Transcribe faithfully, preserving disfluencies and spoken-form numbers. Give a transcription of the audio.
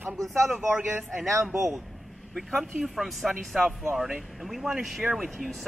I'm Gonzalo Vargas and I'm bold. We come to you from sunny South Florida, and we want to share with you some.